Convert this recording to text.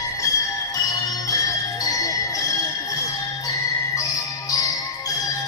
(no speech)